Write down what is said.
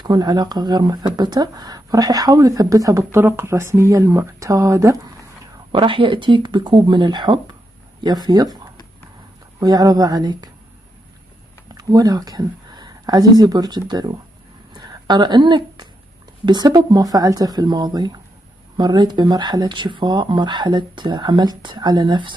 تكون العلاقة غير مثبتة، فراح يحاول يثبتها بالطرق الرسمية المعتادة، وراح يأتيك بكوب من الحب يفيض ويعرض عليك. ولكن عزيزي برج الدلو، أرى أنك بسبب ما فعلته في الماضي مريت بمرحلة شفاء، مرحلة عملت على نفسك.